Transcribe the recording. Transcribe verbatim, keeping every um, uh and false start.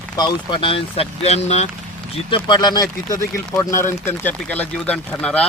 पाऊस पडणार आणि सगळ्यांना जिथं पडला नाही तिथं देखील पडणार आणि त्यांच्या पिकाला जीवदान ठरणारा.